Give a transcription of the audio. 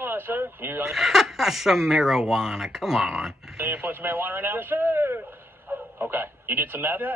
Sir. You Some marijuana. Come on. The influence of marijuana right now? Yes, sir. Okay. You did some meth?